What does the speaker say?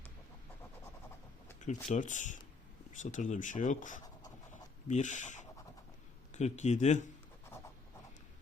44. Satırda bir şey yok. 1, 47.